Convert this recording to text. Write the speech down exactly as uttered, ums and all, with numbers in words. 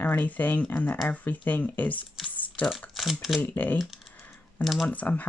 Or anything, and that everything is stuck completely. And then once I'm